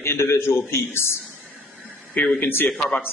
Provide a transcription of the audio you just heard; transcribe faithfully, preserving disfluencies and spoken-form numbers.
Individual peaks. Here we can see a carboxylic.